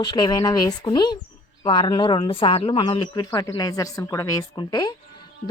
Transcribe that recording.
ఏవైనా వేసుకుని వారంలో 2 సార్లు మనం లిక్విడ్ ఫర్టిలైజర్స్ని కూడా వేసుకుంటే.